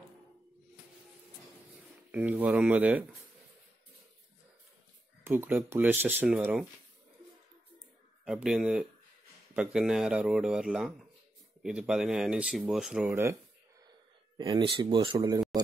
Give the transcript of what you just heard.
இங்கே வரும்போது பூக்கடை போலீஸ் ஸ்டேஷன் வரும். அப்படி அந்த பக்கத்து நேராக ரோடு வரலாம். இது பார்த்தீங்கன்னா NEC Bose road. NEC Bose ரோடுலேருந்து.